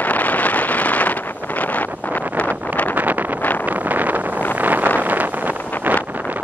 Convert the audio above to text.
(no speech)